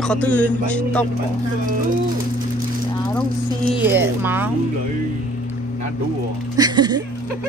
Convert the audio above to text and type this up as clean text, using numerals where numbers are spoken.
Có tư stop. I don't see it, Mom. Not.